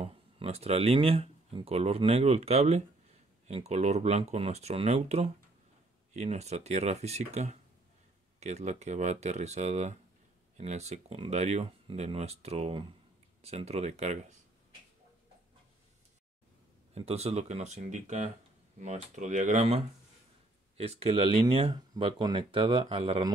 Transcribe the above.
Nuestra línea en color negro el cable, en color blanco nuestro neutro y nuestra tierra física, que es la que va aterrizada en el secundario de nuestro centro de cargas. Entonces lo que nos indica nuestro diagrama es que la línea va conectada a la ranura.